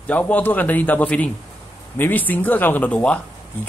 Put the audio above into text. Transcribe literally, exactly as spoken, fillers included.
Jauh tu akan jadi double feeding. Maybe single kamu kena dua, tiga.